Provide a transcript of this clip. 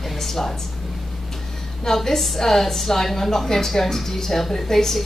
In the slides. Now this slide, and I'm not going to go into detail, but it basically